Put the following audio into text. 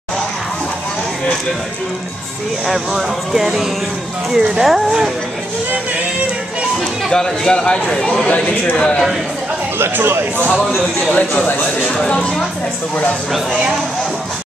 Let's see, everyone's getting geared up. You gotta hydrate. You gotta get your electrolytes. How long did we get electrolytes? That's the word I was looking for.